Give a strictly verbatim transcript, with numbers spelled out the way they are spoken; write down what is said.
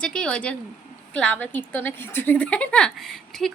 কি ওই যে ক্লাবে কীর্তনে খিচুড়ি দেয় না, ঠিক।